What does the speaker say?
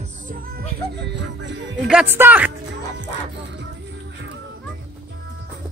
It got stuck!